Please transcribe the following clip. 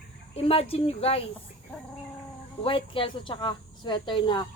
Imagine you guys, white kelso tsaka sweater na.